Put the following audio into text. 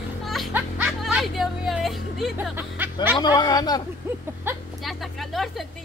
Ay, Dios mío, bendito. Pero no me van a ganar. Ya hasta calor sentí.